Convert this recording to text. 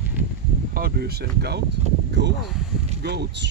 How do you say goat? Goat? Goats.